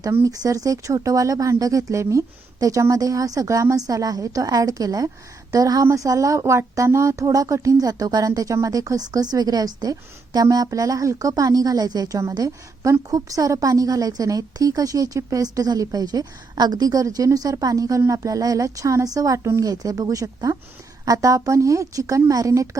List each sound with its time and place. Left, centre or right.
0.3 s speech: right